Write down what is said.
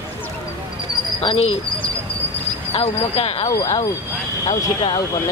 अनि आऊ म कहाँ आऊ आऊ आऊ छिटो आऊ भन्न।